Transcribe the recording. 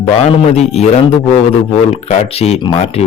பானுமதி இறந்து போவது போல் காட்சியை மாற்றி.